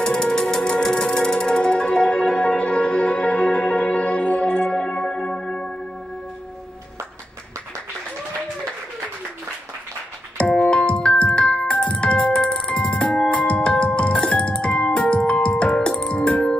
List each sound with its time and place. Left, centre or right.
0.0 s music: centre
10.5 s music: centre